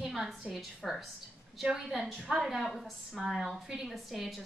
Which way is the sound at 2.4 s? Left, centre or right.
Centre.